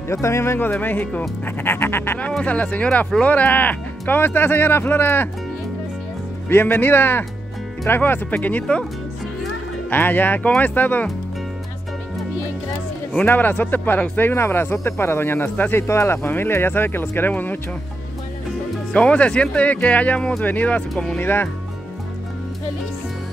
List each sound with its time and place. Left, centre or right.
0.1 s speech: left
2.4 s speech: centre
6.5 s speech: left
9.8 s speech: left
13.2 s speech: left
18.9 s speech: centre
20.9 s speech: centre
21.2 s speech: left